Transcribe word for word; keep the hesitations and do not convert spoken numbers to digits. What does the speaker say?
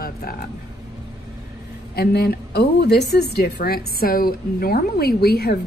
Love that. And then, oh, this is different. So normally we have